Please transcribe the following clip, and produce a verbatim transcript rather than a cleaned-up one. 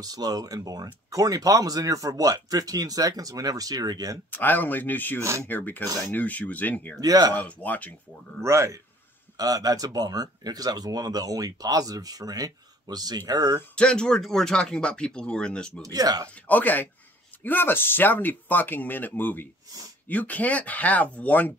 Slow and boring. Cortney Palm was in here for, what, fifteen seconds, and we never see her again. I only knew she was in here because I knew she was in here. Yeah. So I was watching for her. Right. Uh, that's a bummer, because that was one of the only positives for me, was seeing her. Since we're, we're talking about people who are in this movie. Yeah. Okay. You have a seventy fucking minute movie. You can't have one